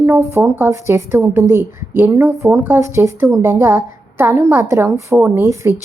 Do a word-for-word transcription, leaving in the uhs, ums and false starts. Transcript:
ఎన్నో phone calls చేస్తూ ఉంటుంది. ఎన్నో ఫోన్ కాల్స్ చేస్తూ ఉండగా తను మాత్రం ఫోన్ని స్విచ్.